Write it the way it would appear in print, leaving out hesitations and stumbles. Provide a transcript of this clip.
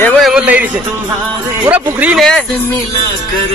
ꯌꯦꯡꯉꯣ, ꯌꯦꯡꯉꯣ, ꯂꯩꯔꯤꯁꯦ꯫ ꯄꯨꯔꯥ ꯄꯨꯈ꯭ꯔꯤꯅꯦ꯫